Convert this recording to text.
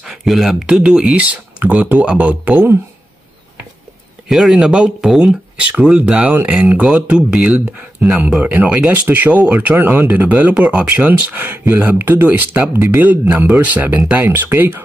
You'll have to do is go to About Phone. Here in About Phone, scroll down and go to build number. And okay guys, to show or turn on the developer options, you'll have to do is tap the build number 7 times. Okay,